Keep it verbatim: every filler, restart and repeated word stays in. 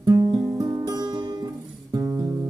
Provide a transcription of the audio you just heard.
(no speech)